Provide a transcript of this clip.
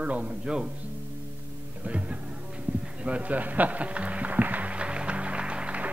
Heard all my jokes. But.